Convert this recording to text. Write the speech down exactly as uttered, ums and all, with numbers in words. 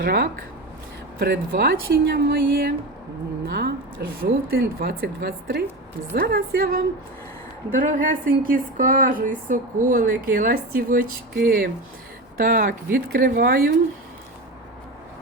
Рак, передбачення моє на жовтень двадцять двадцять три. Зараз я вам, дорогесенькі, скажу, і соколики, і ластівочки. Так, відкриваю.